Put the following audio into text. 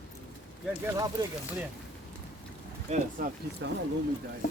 Gel gel ha buraya gel buraya. Evet, sağ pis tamam.